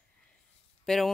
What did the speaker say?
Pero